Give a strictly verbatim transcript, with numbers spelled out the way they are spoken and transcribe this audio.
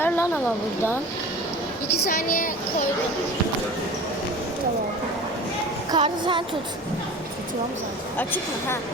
Lan ama buradan. İki saniye koydum. Tamam. Kartı sen tut. Tutuyorum zaten. Açık mı? Ha.